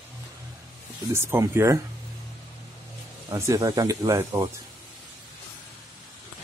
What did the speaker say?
With this pump here and see if I can get the light out.